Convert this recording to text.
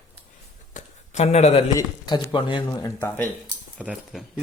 ಕನ್ನಡದಲ್ಲಿ ಕಜಿಪನ್ನು ಏನು ಅಂತಾರೆ? ಪದಾರ್ಥ.